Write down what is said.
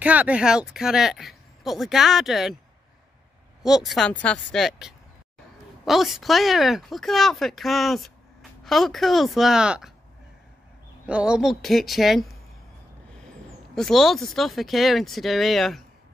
Can't be helped, can it? But the garden looks fantastic. Well, this play area, look at that for cars. How cool's that? A little mud kitchen. There's loads of stuff for Kieran to do here.